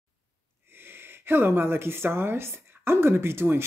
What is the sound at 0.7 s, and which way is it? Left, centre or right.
Speech, right.